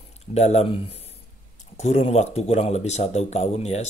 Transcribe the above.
Dalam kurun waktu kurang lebih 1 tahun ya.